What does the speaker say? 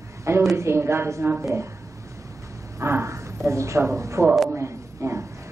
And we think God is not there. Ah, that's the trouble. Poor old man. Yeah.